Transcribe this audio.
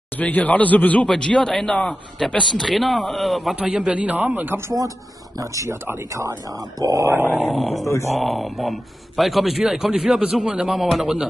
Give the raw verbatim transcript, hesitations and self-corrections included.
Jetzt bin ich hier gerade zu Besuch bei Jihad, einer der besten Trainer, äh, was wir hier in Berlin haben, im Kampfsport. Na, Jihad Ali Khan, ja. Boah, boah, boah. Bald komme ich wieder, ich komme dich wieder besuchen und dann machen wir mal eine Runde.